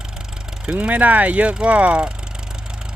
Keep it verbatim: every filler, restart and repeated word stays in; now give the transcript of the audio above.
ถึงไม่ได้เยอะก็